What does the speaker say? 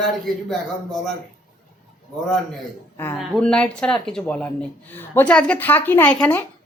আর কিছু এখন বলার নেই। হ্যাঁ, গুড নাইট ছাড়া আর কিছু বলার নেই। বলছে আজকে থাকি না এখানে।